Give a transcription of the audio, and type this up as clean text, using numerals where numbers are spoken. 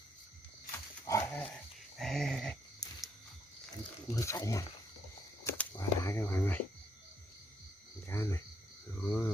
Mới chạy nha. Quá đã các bạn ơi. Cá này. Đó.